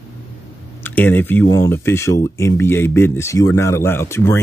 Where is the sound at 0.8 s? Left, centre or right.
Centre.